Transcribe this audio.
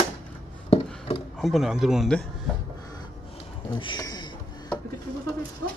한 번에 안 들어오는데? 어이씨. 이렇게 들고 서져 있어?